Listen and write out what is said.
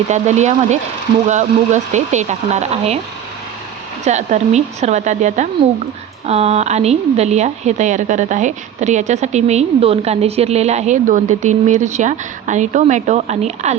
त्या दलियामध्ये मूग असते ते टाकणार आहे. तर मी सर्वात आधी आता मूग आणि दलिया हे तयार करत आहे. तर याच्यासाठी मी 2 कांदे चिरलेले आहे, 2 ते 3 मिरच्या आणि टोमॅटो आणि आलं.